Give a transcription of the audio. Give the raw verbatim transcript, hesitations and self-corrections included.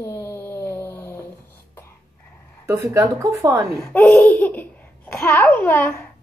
Tô ficando com fome. Calma.